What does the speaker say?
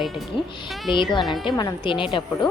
బయటకి. లేదు అని అంటే మనం తినేటప్పుడు.